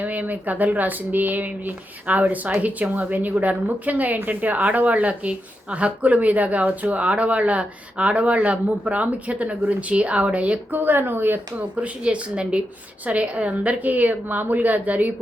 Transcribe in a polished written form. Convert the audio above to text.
ఏమేమి కథలు రాసింది, ఏమేమి ఆవిడ సాహిత్యం అవన్నీ కూడా. ముఖ్యంగా ఏంటంటే ఆడవాళ్ళకి హక్కుల మీద కావచ్చు, ఆడవాళ్ళ ప్రాముఖ్యతను గురించి ఆవిడ ఎక్కువగాను ఎక్కువ కృషి చేసిందండి. సరే, అందరికీ మామూలుగా.